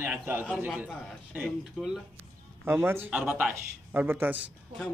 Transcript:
على الثالثة زي كذا. 14 كم تقول له؟ How much? 14. 14.